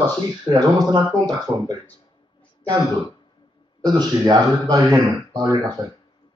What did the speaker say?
Βασίλη, χρειαζόμαστε ένα contact form page. Κάνε το. Δεν το σχεδιάζω, γιατί βαριέμαι. Πάω για καφέ.